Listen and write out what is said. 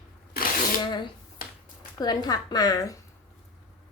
นี่นะคะ เพื่อนทักมา